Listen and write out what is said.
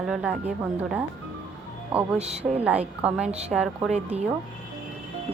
লাগে বন্ধুরা, অবশ্যই like, comment, share করে দিও।